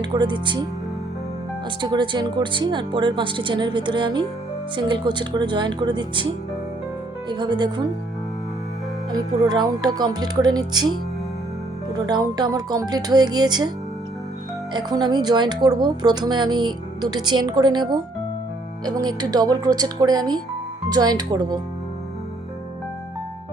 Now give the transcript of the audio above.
করে দিচ্ছি, 5টি করে চেন করছি আর পরের 5টি চেনের ভেতরে আমি সিঙ্গেল ক্রোচেট করে জয়েন্ট করে দিচ্ছি। এইভাবে দেখুন আমি পুরো রাউন্ডটা কমপ্লিট করে নিচ্ছি। পুরো রাউন্ডটা আমার কমপ্লিট হয়ে গিয়েছে। এখন আমি জয়েন্ট করব। প্রথমে আমি দুটি চেন করে নেব এবং একটি ডবল ক্রোচেট করে আমি জয়েন্ট করব।